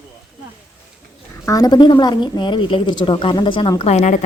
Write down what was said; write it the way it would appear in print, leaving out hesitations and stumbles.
ആനപ്പന്തി നമ്മൾ ഇറങ്ങി നേരെ വീട്ടിലേക്ക് തിരിച്ചു കേട്ടോ. കാരണം എന്താ വെച്ചാൽ നമുക്ക് വയനാട്.